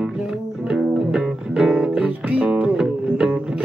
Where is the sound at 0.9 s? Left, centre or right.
Centre.